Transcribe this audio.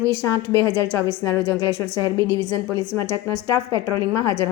20/8/2024ના રોજ અંકલેશ્વર શહેર B division police મથકનો staff પેટ્રોલિંગમાં હાજર.